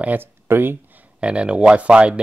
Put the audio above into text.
S3, and then the Wi-Fi.